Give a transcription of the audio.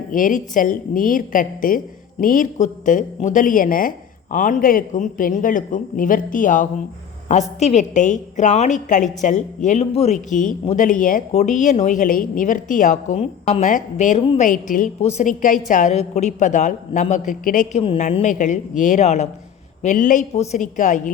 எரிச்சல், நீர்க்கட்டு, நீர்க்குத்து முதலியன ஆண்களுக்கும் பெண்களுக்கும் நிவர்த்தியாகும். அஸ்திவெட்டை, கிராணி கழிச்சல், எலும்புருக்கி முதலிய கொடிய நோய்களை நிவர்த்தியாக்கும். நாம வெறும் வயிற்றில் பூசணிக்காய் சாறு குடிப்பதால் நமக்கு கிடைக்கும் நன்மைகள் ஏராளம். வெள்ளை பூசணிக்காயில்.